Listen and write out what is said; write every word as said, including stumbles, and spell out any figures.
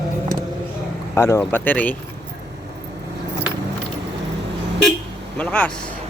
Ano, battery. Malakas.